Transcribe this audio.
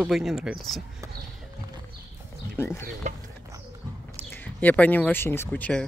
И не нравятся. Я по ним вообще не скучаю.